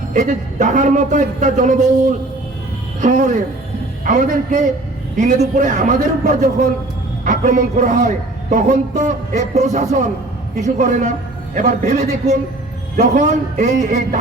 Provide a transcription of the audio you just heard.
এই যে ঢাকার মতো একটা জনবহুল শহরে আমাদেরকে দিনে দুপুরে আমাদের উপর যখন আক্রমণ করা হয়, তখন তো এই প্রশাসন কিছু করে না। এবার ভেবে দেখুন, যখন এই